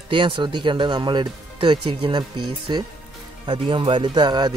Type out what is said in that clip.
പ്രത്യേകം ശ്രദ്ധിക്കേണ്ടത് നമ്മൾ എടുത്തു വച്ചിരിക്കുന്ന പീസ് അധികം വലുതാകാതെ.